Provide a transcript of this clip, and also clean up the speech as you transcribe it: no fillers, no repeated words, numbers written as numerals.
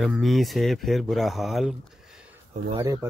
गर्मी से फिर बुरा हाल हमारे।